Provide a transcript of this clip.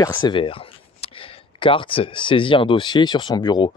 Persévère. Kartz saisit un dossier sur son bureau.